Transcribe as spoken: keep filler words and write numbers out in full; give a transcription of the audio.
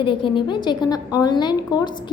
দেখে নেবে, যেখানে অনলাইন কোর্স।